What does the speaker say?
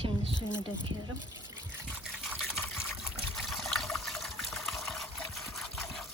Şimdi suyunu döküyorum.